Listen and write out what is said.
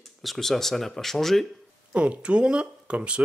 Parce que ça n'a pas changé. On tourne comme cela.